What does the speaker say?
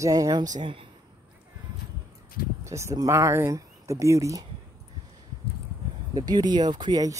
Jamz and just admiring the beauty of creation.